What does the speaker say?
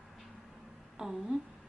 Oh.